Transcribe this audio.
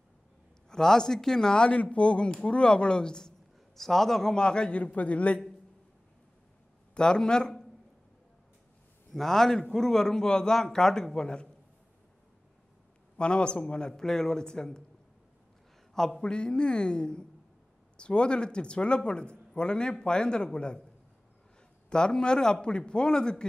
ராசிக்கு நாலில் போகும் குரு அவ்வளவு சாதகமாக இருப்பதில்லை. தர்மர் நாலில் குரு வரும்போது தான் காட்டுக்கு போனார், வனவாசம் போனார் பிள்ளைகளோடு சேர்ந்து அப்படின்னு சோதனத்தில் சொல்லப்படுது. உடனே பயந்துடக்கூடாது. தர்மர் அப்படி போனதுக்கு.